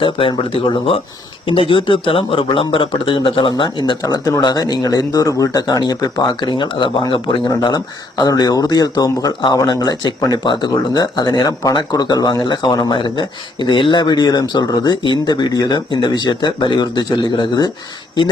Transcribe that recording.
பயன்படுத்திக் கொள்ளுங்க. இந்த யூடியூப் தளம் ஒரு விளம்பரப்படுத்துகின்ற தளம் தான். இந்த தளத்தினூடாக நீங்கள் எந்த ஒரு வீட்டை காணியை போய் பார்க்குறீங்க, அதை வாங்க போறீங்கன்றாலும் அதனுடைய உறுதியல் தோம்புகள் ஆவணங்களை செக் பண்ணி பார்த்துக்கொள்ளுங்க. அதே நேரம் பணக்கொடுக்கல் வாங்கல கவனமாக இருங்க. இது எல்லா வீடியோவிலும் சொல்றது, இந்த வீடியோவிலும் இந்த விஷயத்தை வலியுறுத்தி சொல்லி கிடக்குது. இந்த